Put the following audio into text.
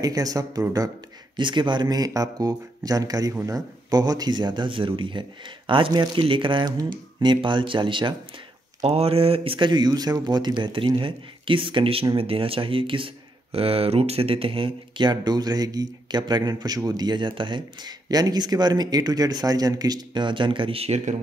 एक ऐसा प्रोडक्ट जिसके बारे में आपको जानकारी होना बहुत ही ज़्यादा ज़रूरी है। आज मैं आपके लेकर आया हूँ नेपाल चालीसा और इसका जो यूज़ है वो बहुत ही बेहतरीन है। किस कंडीशन में देना चाहिए, किस रूट से देते हैं, क्या डोज रहेगी, क्या प्रेग्नेंट पशु को दिया जाता है, यानी कि इसके बारे में A to Z सारी जानकारी शेयर करूँगा।